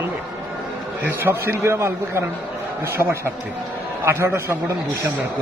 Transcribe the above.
সব শিল্পীরা মানবে, কারণ সবার স্বার্থে 18টা সংগঠন বসে আমরা।